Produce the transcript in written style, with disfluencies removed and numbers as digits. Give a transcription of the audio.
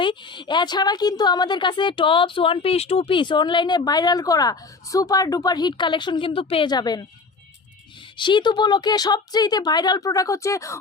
এছাড়া কিন্তু আমাদের কাছে tops, one piece, two piece, অনলাইনে ভাইরাল করা super duper hit collection কিন্তু পেয়ে যাবেন। শীত উপলক্ষে সবচেয়ে ভাইরাল প্রোডাক্ট হচ্ছে।